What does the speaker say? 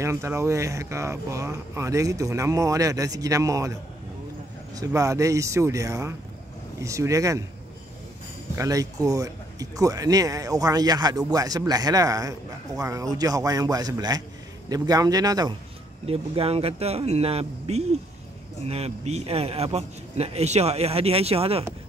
Yang tarawih ke apa. Ha, dia gitu nama dia dari segi nama tu. Sebab dia isu dia kan. Kalau ikut ni orang yang hak duk buat sebelah lah. Orang hujah orang yang buat sebelah. Dia pegang macam mana tau? Dia pegang kata Nabi apa? Aisyah, hadis Aisyah tu.